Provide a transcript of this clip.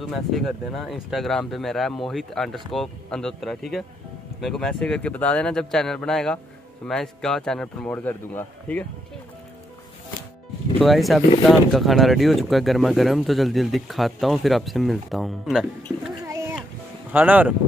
तो मैसेज कर देना, इंस्टाग्राम पे मेरा है mohit_andotra, ठीक है। मेरे को मैसेज करके बता देना जब चैनल बनाएगा तो मैं इसका चैनल प्रमोट कर दूंगा, ठीक है। तो गाइस अभी धाम का खाना रेडी हो चुका है गर्मा गर्म, तो जल्दी जल्दी खाता हूँ फिर आपसे मिलता हूँ। ना खाना और।